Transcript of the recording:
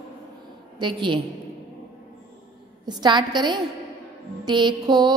देखिए स्टार्ट करें। देखो।